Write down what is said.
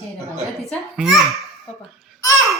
चेहरा पाहिजे तिचा. पप्पा.